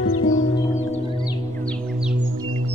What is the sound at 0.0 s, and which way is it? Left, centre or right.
Music, left.